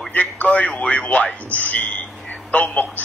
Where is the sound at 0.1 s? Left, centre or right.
Left.